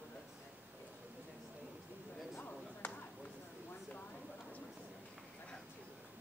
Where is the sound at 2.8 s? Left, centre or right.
Left.